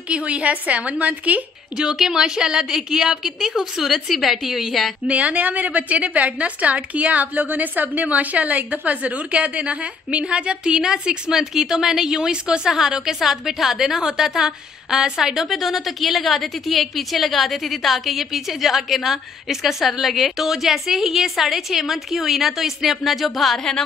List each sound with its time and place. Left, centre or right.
0.1 s a woman's voice: right
2.0 s a woman's voice: centre
5.0 s a woman's voice: right; by 15.4 s centre
15.5 s a woman's voice: centre